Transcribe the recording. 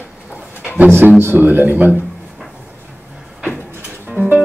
Descenso del animal.